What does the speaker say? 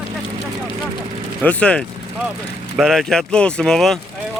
Hüseyin. Bereketli olsun baba. Eyvallah.